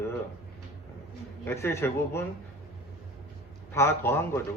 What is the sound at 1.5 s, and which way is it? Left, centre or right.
Speech, centre.